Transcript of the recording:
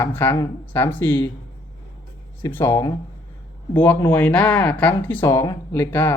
3 ครั้ง 3 4 12 บวกหน่วยหน้าครั้งที่ 2 เลข